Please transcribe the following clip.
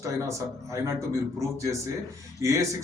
అయినట్టు మీరు ప్రూవ్ చేస్తే ఏ